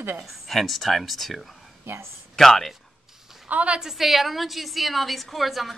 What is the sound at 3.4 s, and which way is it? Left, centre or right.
Speech, right.